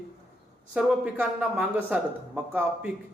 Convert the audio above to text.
सर्व पिकांना मांग सारत मका पीक.